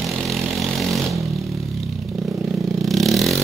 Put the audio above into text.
(no speech)